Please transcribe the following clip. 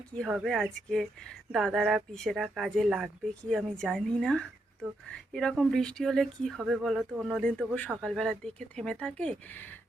কি হবে আজকে, দাদারা পিসেরা কাজে লাগবে কি আমি জানি না। তো এরকম বৃষ্টি হলে কি হবে বলো তো? অন্যদিন তবু সকালবেলার দিকে থেমে থাকে।